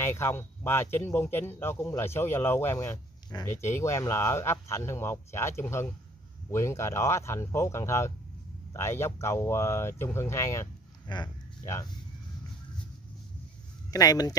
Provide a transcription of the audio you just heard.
20 3949, đó cũng là số Zalo của em nha. Địa chỉ của em là ở ấp Thạnh Hưng 1, xã Trung Hưng, huyện Cờ Đỏ, thành phố Cần Thơ, tại dốc cầu Trung Hưng 2 nha. Dạ. Cái này mình.